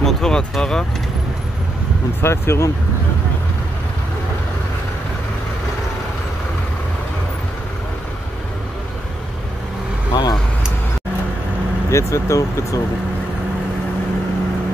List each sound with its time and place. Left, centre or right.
0.0 s speech: centre
2.2 s speech: left
10.1 s vehicle: left
11.9 s speech: left